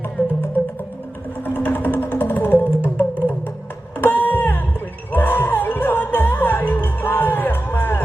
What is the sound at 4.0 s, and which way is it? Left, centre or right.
Music, left.